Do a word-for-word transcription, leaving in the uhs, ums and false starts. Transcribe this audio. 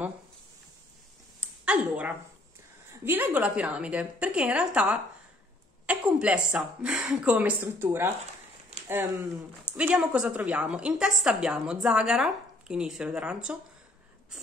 Allora, vi leggo la piramide perché in realtà è complessa come struttura. Um, vediamo cosa troviamo. In testa abbiamo zagara, quindi fiore d'arancio,